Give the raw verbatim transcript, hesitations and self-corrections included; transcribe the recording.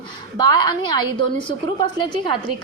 बाळ आणि आई दोन्ही सुखरूप असल्याची खात्री.